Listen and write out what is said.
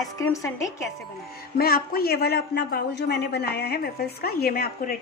Ice cream Sunday कैसे बनाएं। मैं आपको ये वाला अपना बाउल जो मैंने बनाया है वेफल्स का, ये मैं आपको रेडी।